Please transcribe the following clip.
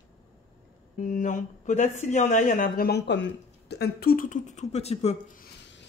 Non. Peut-être s'il y en a, il y en a vraiment comme un tout, tout, tout, tout petit peu.